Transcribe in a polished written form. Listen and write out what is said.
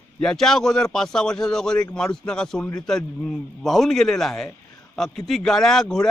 याच्या अगोदर 5-6 वर्षाच्या अगोदर एक माणूस नका सोनडीचा वाहून गेलेला आहे. किती गाड्या घोड्या.